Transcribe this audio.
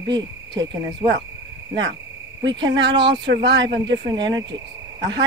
Be taken as well. Now, we cannot all survive on different energies. A high